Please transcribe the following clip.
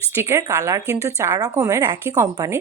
লিপস্টিকের কালার কিন্তু চার রকমের, একই কোম্পানির।